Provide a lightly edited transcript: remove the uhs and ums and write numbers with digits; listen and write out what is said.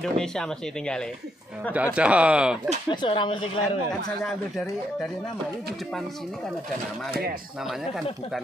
Indonesia mesti tinggal. Cocok. Ora mesti kleru. Kan saya ambil dari nama ini, di depan sini kan ada nama, namanya kan bukan.